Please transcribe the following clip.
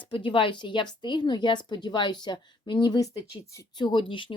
Сподіваюся, я встигну. Я сподіваюся, мені вистачить сьогоднішнього.